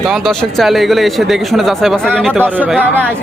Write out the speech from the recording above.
তো আমার দর্শক চাইলে এগুলো এসে দেখে শুনে যাচাই বাছাই করে নিতে পারবে ভাই।